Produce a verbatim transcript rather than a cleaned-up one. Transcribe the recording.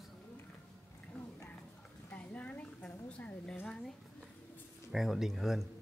Cái bảo tàng Đài Loan ấy, và là quốc gia ở Đài Loan ấy. Cái đỉnh hơn.